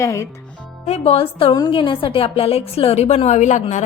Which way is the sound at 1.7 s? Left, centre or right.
Left.